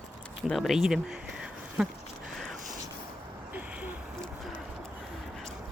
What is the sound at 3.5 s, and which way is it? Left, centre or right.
Vehicle, right.